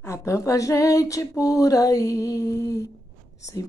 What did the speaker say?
Há tanta gente por aí, sem